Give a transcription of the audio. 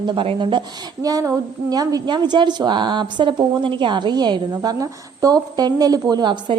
പറയുന്നുണ്ട്. ഞാൻ വിചാരിച്ചു അപ്സര പോകുമെന്ന് എനിക്ക് അറിയായിരുന്നു. കാരണം ടോപ്പ് 10-ൽ പോലും അപ്സര.